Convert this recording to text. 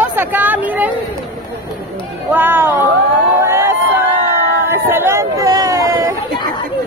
Acá, miren. ¡Wow! ¡Eso! ¡Excelente!